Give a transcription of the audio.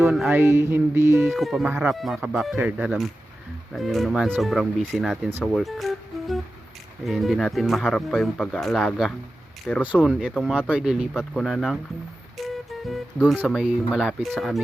Ay hindi ko pa maharap, mga kabakyard. Alam niyo naman, sobrang busy natin sa work. Eh, hindi natin maharap pa yung pag-aalaga. Pero soon, itong mga to ililipat ko na ng doon sa may malapit sa aming.